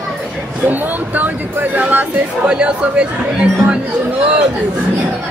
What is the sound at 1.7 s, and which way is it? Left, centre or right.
Music, right.